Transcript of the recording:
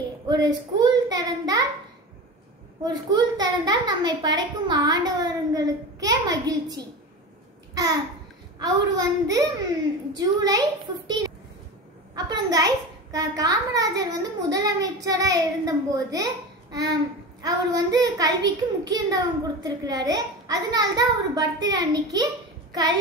ஒரு ஸ்கூல் திறந்தால் நம்மை படைக்கும் ஆண்டவர்களுக்கே மகிழ்ச்சி. அவர் வந்து ஜூலை 15. அப்புறம் கைஸ், காமராஜர் வந்து முதலமைச்சராக இருந்தபோது அவர் வந்து கல்விக்கு முக்கியத்துவம் கொடுத்துருக்கிறாரு. அதனால தான் அவர் பர்த்டே அன்னைக்கு.